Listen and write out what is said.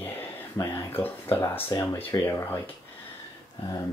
My ankle the last day on my 3-hour hike.